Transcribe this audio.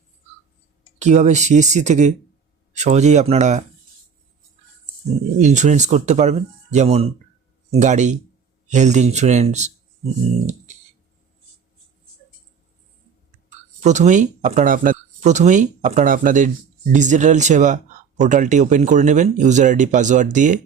কীভাবে সিএসসি থেকে সহজেই আপনারা ইন্স্যুরেন্স করতে পারবেন, যেমন গাড়ি, হেলথ ইন্স্যুরেন্স। প্রথমেই আপনারা আপনাদের ডিজিটাল সেবা পোর্টালটি ওপেন করে নেবেন user ID password দিয়ে।